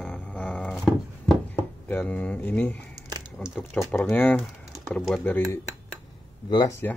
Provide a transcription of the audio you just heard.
Dan ini untuk choppernya terbuat dari gelas ya.